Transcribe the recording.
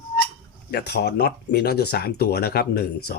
จะถอดน็อตมีน็อตอยู่3ตัวนะครับ1 2